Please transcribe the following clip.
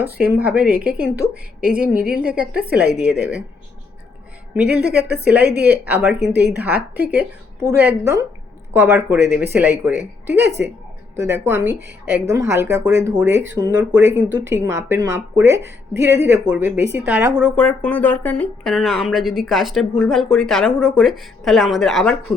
সেমভাবে রেখে কিন্তু এই যে মিডিল থেকে একটা সেলাই দিয়ে দেবে। মিডিল থেকে একটা সেলাই দিয়ে আবার কিন্তু এই ধার থেকে পুরো একদম কভার করে দেবে সেলাই করে, ঠিক আছে? তো দেখো আমি একদম হালকা করে ধরে সুন্দর করে কিন্তু ঠিক মাপের মাপ করে ধীরে ধীরে করবে, বেশি তাড়াহুড়ো করার কোনো দরকার নেই, কেননা আমরা যদি কাজটা ভুলভাল করি তাড়াহুড়ো করে তাহলে আমাদের আবার খুলে।